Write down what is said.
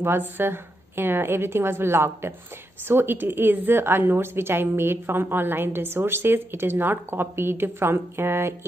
Everything was locked. So it is a notes which I made from online resources. It is not copied from.